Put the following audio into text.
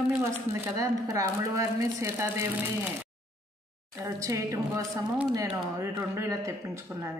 వస్తుంది కదా, అందుకు రాముల వారిని సీతాదేవిని చేయటం కోసము నేను ఈ రెండు ఇలా తెప్పించుకున్నాను.